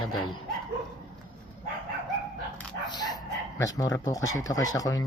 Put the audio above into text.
Mas mura po kasi ito kaysa coin.